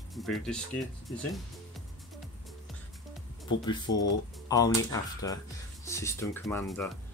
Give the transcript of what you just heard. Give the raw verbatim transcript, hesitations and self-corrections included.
Boot disk is in, but before, only after System Commander.